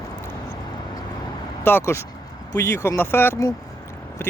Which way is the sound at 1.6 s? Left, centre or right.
Left.